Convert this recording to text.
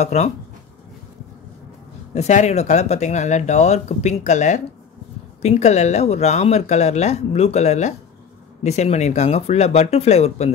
பார்க்குறோம். இந்த சாரியோட கலர் பார்த்தீங்கன்னா நல்லா dark pink colour. Pink கலரில் ஒரு ராமர் கலரில் ப்ளூ கலரில் டிசைன் பண்ணியிருக்காங்க. ஃபுல்லாக பட்டர்ஃப்ளை ஒர்க் வந்து.